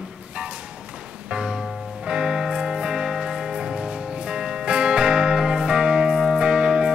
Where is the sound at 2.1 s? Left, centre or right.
Centre.